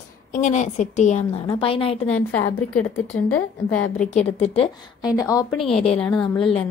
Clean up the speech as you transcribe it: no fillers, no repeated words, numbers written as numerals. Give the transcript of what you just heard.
എങ്ങനെ സെറ്റ് ചെയ്യാമെന്നാണ്. അപ്പോൾ അതിനായിട്ട് ഞാൻ ഫാബ്രിക് എടുത്തിട്ടുണ്ട്. ഫാബ്രിക് എടുത്തിട്ട് അതിന്റെ ഓപ്പണിംഗ് ഏരിയയിലാണ് നമ്മൾ